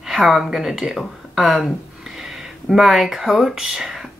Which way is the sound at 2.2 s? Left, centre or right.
Centre.